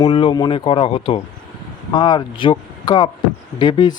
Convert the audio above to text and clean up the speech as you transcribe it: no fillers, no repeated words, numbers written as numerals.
মূল্য মনে করা হতো। আর জেকব ডেভিস।